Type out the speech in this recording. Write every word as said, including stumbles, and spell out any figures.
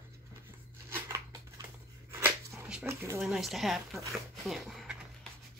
They're supposed to be really nice to have for, you know.